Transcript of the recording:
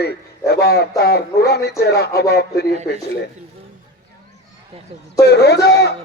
এবার তার নুরানি চেহারা আবার ফিরিয়ে পেয়েছিলেন। তো রোজা।